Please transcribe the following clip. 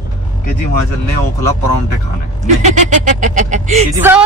कि जी वहाँ चलने ओखला परांठे खाने। नहीं।